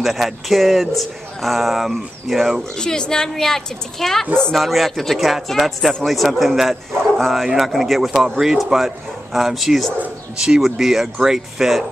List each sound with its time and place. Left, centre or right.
0.0 s speech: centre
2.8 s a woman's voice: centre
10.3 s speech: centre